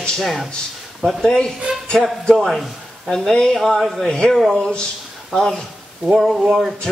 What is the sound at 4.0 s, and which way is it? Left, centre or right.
Speech, centre.